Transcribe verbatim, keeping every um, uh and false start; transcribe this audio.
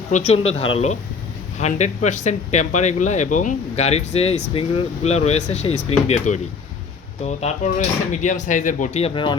প্রচণ্ড ধারালো, hundred percent temper এগুলা, এবং গাড়ির যে স্প্রিংগুলো রয়েছে সেই স্প্রিং দিয়ে তৈরি। তো তারপর রয়েছে মিডিয়াম সাইজের বটি, আপনারা অনেক।